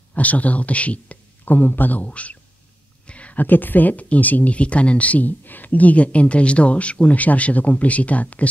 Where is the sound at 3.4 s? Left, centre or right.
Left.